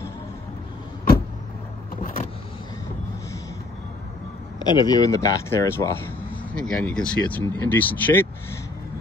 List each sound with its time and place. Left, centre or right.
2.0 s vehicle: left
4.6 s speech: centre